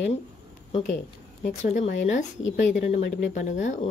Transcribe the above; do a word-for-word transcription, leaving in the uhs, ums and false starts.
Okay, next வந்து minus. இப்போ இது ரெண்டு மல்டிப்ளை பண்ணுங்கள்.